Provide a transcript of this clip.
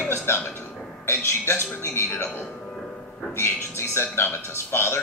Was Namita, and she desperately needed a home. The agency said Namita's father,